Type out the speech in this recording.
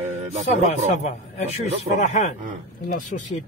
Ça va, ça va. Acu yessefraḥen, la société.